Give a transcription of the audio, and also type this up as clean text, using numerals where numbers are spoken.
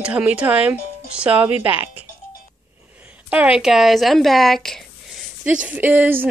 Tummy time, so I'll be back. Alright guys, I'm back. This is